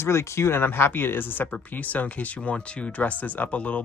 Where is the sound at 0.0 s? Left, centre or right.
Left.